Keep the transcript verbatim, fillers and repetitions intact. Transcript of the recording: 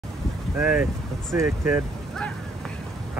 Hey, let's see it, kid.